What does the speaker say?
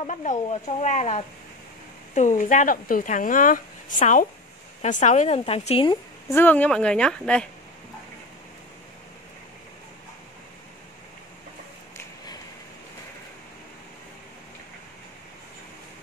Bắt đầu cho hoa là từ dao động từ tháng 6, tháng 6 đến tháng 9 dương nha mọi người nhá. Đây.